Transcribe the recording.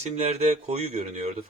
Resimlerde koyu görünüyordu.